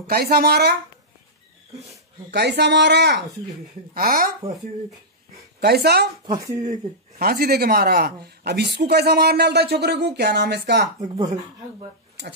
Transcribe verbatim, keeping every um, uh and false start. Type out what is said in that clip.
कैसा मारा, कैसा मारा? हाँ, कैसा? फांसी दे के। फांसी दे के मारा। अब इसको कैसा मारने वाला था छोकरे को? क्या नाम है इसका? अकबर। अकबर।